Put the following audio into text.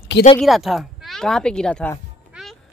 किधर गिरा था? कहाँ पे गिरा था?